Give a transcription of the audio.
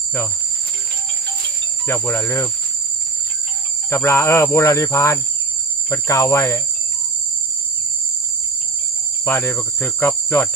เนาะ อยากบุระลืม ตำรา บุรนิพพาน เพิ่นกล่าวไว้ ว่านี่มันถืกกับยอด